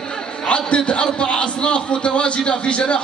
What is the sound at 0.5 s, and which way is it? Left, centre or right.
A man's voice, left.